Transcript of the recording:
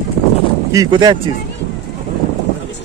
কি কোথায় যাচ্ছিস?